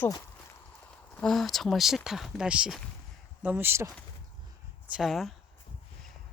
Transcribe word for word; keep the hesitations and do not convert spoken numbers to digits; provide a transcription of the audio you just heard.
추워. 아, 정말 싫다. 날씨 너무 싫어. 자.